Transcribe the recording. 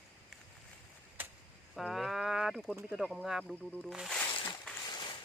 ป้าทุกคนมีแต่ดอกงามๆดูดูดูดู